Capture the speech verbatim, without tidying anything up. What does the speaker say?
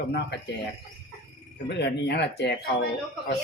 มเนาะก็แจก เพิ่นเอิ้นอีหยังล่ะแจกเขาเขา